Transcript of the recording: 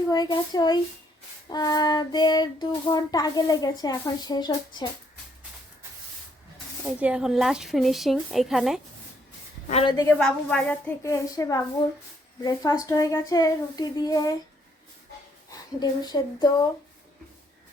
হয়ে গেছে ওই 1.5-2 ঘন্টা আগে লেগেছে, এখন শেষ হচ্ছে। এই যে এখন লাস্ট ফিনিশিং এখানে। আর ওদিকে বাবু বাজার থেকে এসে বাবুর ব্রেকফাস্ট হয়ে গেছে, রুটি দিয়ে ডিম সেদ্ধ।